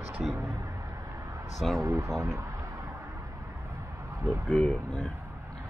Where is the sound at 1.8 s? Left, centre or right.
Right.